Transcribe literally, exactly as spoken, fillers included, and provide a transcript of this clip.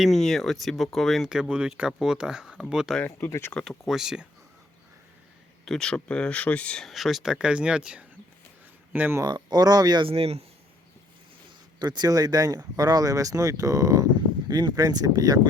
Рівні оці боковинки будуть капота, або так як тутечко, то косі. Тут, щоб е, щось, щось таке зняти, нема. Орав я з ним, то цілий день орали весною, то він, в принципі, як.